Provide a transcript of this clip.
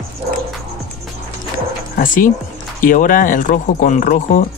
Así. Y ahora el rojo con rojo.